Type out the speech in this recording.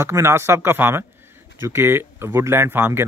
हक मिनाज साहब का फार्म है जो कि वुडलैंड फार्म के।